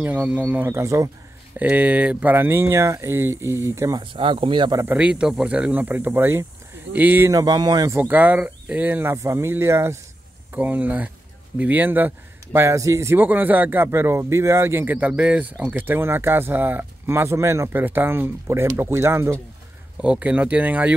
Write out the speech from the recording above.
No nos alcanzó. Para niña y qué más. Ah, comida para perritos, por si hay algunos perritos por ahí. Y nos vamos a enfocar en las familias con las viviendas. Vaya, si vos conoces acá, pero vive alguien que tal vez, aunque esté en una casa más o menos, pero están, por ejemplo, cuidando o que no tienen ayuda.